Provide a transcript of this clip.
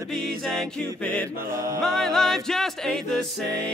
The bees and Cupid, my life just ain't the same.